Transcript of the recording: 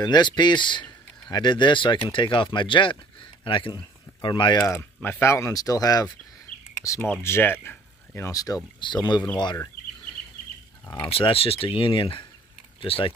In this piece, I did this so I can take off my jet and I can, or my fountain, and still have a small jet, you know, still moving water. So that's just a union, just like.